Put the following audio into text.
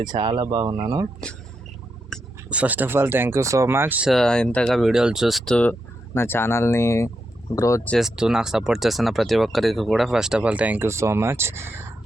చాలా బాగున్నాను. First of all, thank you so much. ఇంతగా వీడియోలు చూస్తూ, నా ఛానల్ని గ్రోత్ చేస్తూ, నాకు సపోర్ట్ చేస్తున్న ప్రతి ఒక్కరికి కూడా first of all thank you so much.